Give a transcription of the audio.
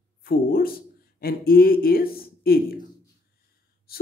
force and A is area.